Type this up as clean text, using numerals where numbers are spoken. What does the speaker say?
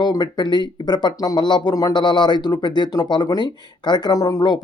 మెట్పల్లి, ఇబ్రహీంపట్నం, మల్లాపూర్ మండలాల రైతులు పెద్ద ఎత్తున పాల్గొని కార్యక్రమంలో.